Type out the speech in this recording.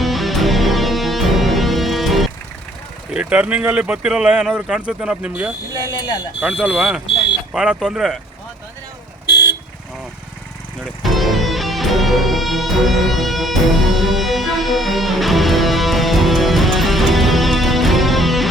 ಈ ಟರ್ನಿಂಗಲ್ಲಿ ಬರ್ತಿರಲ್ಲ, ಏನಾದರೂ ಕಾಣಿಸುತ್ತೇನಪ್ಪ ನಿಮಗೆ? ಇಲ್ಲ ಇಲ್ಲ ಇಲ್ಲ ಇಲ್ಲ. ಕಾಣಿಸಲ್ವಾ? ಭಾಳ ತೊಂದರೆ. ಹಾಂ, ನೋಡಿ.